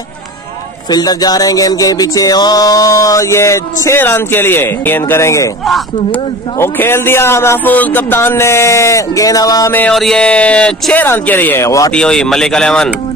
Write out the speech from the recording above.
Fielder जा रहे हैं गेंद के पीछे और ये 6 रन के लिए गेंद करेंगे। वो खेल दिया महफूज कप्तान ने गेंद हवा में और ये 6 रन के लिए। वाती हुई मलिक 11।